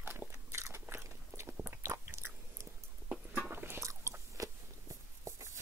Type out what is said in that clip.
(no speech)